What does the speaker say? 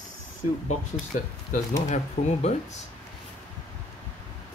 Sealed boxes that does not have promo birds.